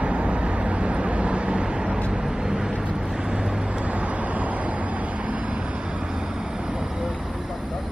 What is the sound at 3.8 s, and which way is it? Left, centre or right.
Vehicle, right.